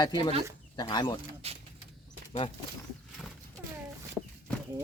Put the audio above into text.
ที่มันจะหายหมด มา